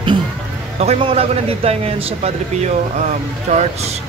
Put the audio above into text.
Okay mga Uragon, nandito tayo ngayon sa Padre Pio Church.